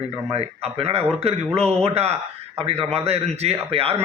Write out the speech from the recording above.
அப்படின்ற மாதிரி. அப்போ என்னடா ஒர்க்கருக்கு இவ்வளோ ஓட்டா அப்படின்ற மாதிரி தான் இருந்துச்சு. அப்போ யார்?